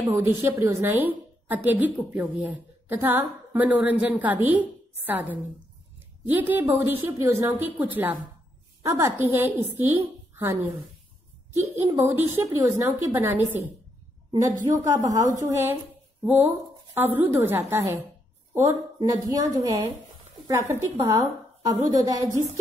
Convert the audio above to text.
बहुउद्देशीय परियोजनाएं अत्यधिक उपयोगी है तथा मनोरंजन का भी साधन है। ये थे बहुउद्देशीय परियोजनाओं के कुछ लाभ। अब आती है इसकी हानियां कि इन बहुउद्देशीय परियोजनाओं के बनाने से नदियों का बहाव जो है वो अवरुद्ध हो जाता है और नदियां जो है प्राकृतिक बहाव अवरुद्ध होता है, जिसके